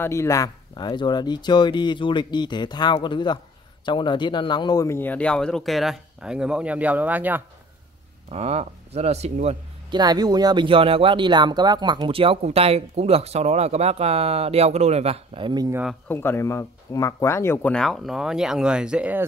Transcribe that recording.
Đi làm đấy, rồi là đi chơi, đi du lịch, đi thể thao các thứ rồi. Trong thời tiết nó nắng nôi mình đeo rất ok đây. Đấy, người mẫu nhà em đeo cho bác nhá. Đó, rất là xịn luôn. Cái này ví dụ như bình thường là các bác đi làm các bác mặc một chiếc áo cụt tay cũng được, sau đó là các bác đeo cái đôi này vào. Đấy, mình không cần phải mà mặc quá nhiều quần áo, nó nhẹ người, dễ.